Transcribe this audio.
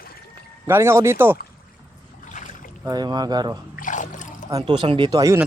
Galing ako dito. Ay mga garo. Ang tusang dito. Ayun.